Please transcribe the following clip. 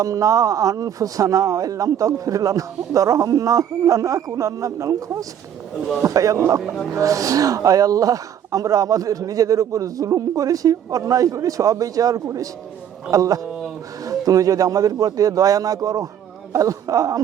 না আনফুসানা ওয়া ইল্লাম তাগফির লানা ওয়া তারহামনা লানাকুনান্না মিনাল খাসিরিন। আয় আল্লাহ, আয় আল্লাহ, আমরা আমাদের নিজেদের উপর জুলুম করেছি, অন্যায় করেছি, অবিচার করেছি। আল্লাহ, তুমি যদি আমাদের প্রতি দয়া না করো, আল্লাহ।